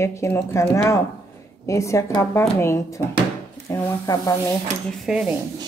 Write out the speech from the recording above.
Aqui no canal esse acabamento. É um acabamento diferente.